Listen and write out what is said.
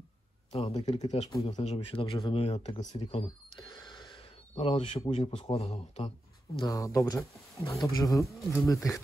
A, dekielki też pójdą w ten, żeby się dobrze wymyły od tego silikonu. No ale on się później poskłada, no, tak? Na dobrze wymytych.